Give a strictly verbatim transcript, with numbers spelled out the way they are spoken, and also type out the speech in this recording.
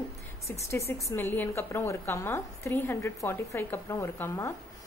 Sixty six மில்லியனுக்கு அப்புறம் ஒரு கம்மா, three hundred forty ஃபைவ்க்கு அப்புறம் ஒரு கம்மா.